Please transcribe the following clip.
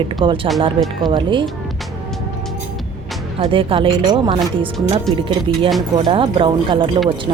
పెట్టుకోవాలి, చల్లారి పెట్టుకోవాలి. అదే కళాయిలో మనం తీసుకున్న పిడికెడు బియ్యాన్ని కూడా బ్రౌన్ కలర్లో వచ్చిన.